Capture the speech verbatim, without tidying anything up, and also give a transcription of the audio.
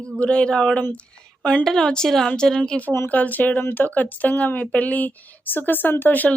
గురై రావడం, వెంటనే వచ్చి రామ్ చరణ్కి ఫోన్ కాల్ చేయడంతో ఖచ్చితంగా మీ పెళ్ళి సుఖ సంతోషాలు.